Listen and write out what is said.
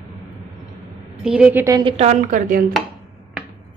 ଧୀରେ କି ଏମିତି ଟର୍ନ କରିଦିଅନ୍ତୁ।